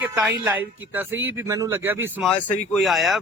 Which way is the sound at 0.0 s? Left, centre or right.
Centre.